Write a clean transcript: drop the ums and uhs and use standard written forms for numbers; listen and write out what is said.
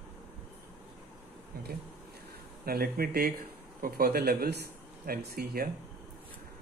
Okay, now let me take for further levels. I'll see here.